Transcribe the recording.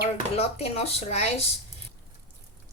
Or glutinous rice.